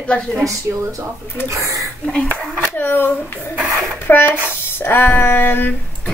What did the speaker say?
Can I steal this off of you? So press.